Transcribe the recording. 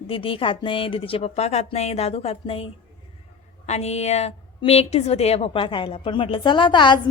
दीदी खात नाही, दीदीचे पप्पा खात नाही, दादू खात नाही आणि मी एकटीच होते या भोपळा खायला. पण म्हटलं चला आता आज.